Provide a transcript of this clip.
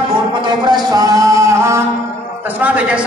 भूर्मतो स्वाहा। तस्मात्।